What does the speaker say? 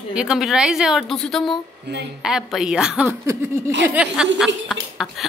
ये कंप्यूटराइज्ड है और दूसरी तुम हो? नहीं। ऐ भैया।